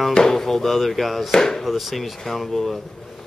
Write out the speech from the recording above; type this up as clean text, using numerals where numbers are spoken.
Accountable, hold the other guys, other seniors accountable.